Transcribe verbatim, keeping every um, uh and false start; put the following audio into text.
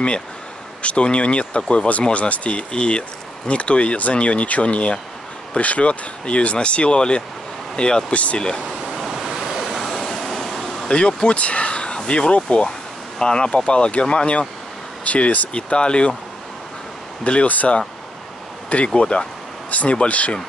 Что у нее нет такой возможности и никто за нее ничего не пришлет. Ее изнасиловали и отпустили. Ее путь в Европу, а она попала в Германию через Италию, длился три года с небольшим.